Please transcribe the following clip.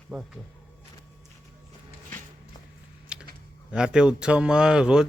બસ બસ. રાતે ઉત્સવમાં રોજ.